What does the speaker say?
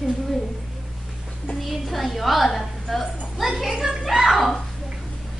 Blue. I'm even telling you all about the boat. Look, here it comes now!